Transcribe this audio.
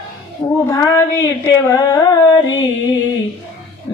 उभा विटेवरी.